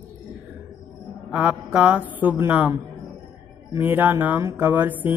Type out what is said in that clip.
आपका शुभ नाम? मेरा नाम कंवर सिंह।